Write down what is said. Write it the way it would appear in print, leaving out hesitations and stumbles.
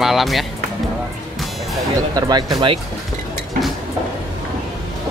Malam ya. Terbaik.